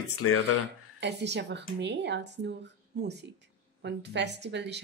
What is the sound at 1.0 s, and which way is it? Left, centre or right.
Speech, right.